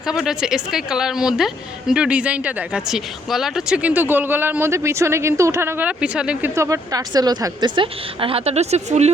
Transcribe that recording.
দেখাবো এটা হচ্ছে স্কাই কালার মধ্যে একটু ডিজাইনটা দেখাচ্ছি। গলাটা হচ্ছে কিন্তু গোল গলার মধ্যে, পিছনে কিন্তু উঠানো গলা, পিছনে কিন্তু আবার টার্সেলও থাকতেছে। আর হাতাটা হচ্ছে ফুললি।